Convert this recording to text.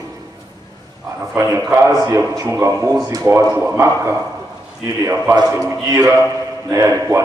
Anafanya kazi ya kuchunga mbuzi kwa watu wa Maka ili apate ujira, na yeye alikuwa.